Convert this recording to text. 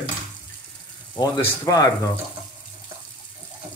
Onda stvarno.